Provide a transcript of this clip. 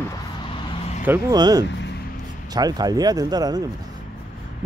결국은 잘 관리해야 된다라는 겁니다.